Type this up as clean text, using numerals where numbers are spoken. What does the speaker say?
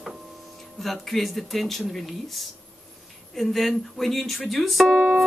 That creates the tension release. And then when you introduce